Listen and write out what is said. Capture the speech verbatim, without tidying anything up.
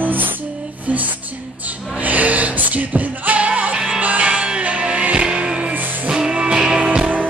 Surface tension, skipping off my layers.